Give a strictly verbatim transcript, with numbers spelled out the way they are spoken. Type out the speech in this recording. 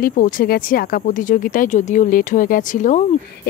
পৌঁছে গেছি আঁকা প্রতিযোগিতায়, যদিও লেট হয়ে গেছিলো।